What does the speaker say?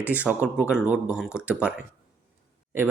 এটি সকল প্রকার লোড বহন করতে পারে। এবার।